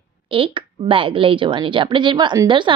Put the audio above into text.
એક બેગ લઈ જવાની છે. આપણે જે પણ અંદર.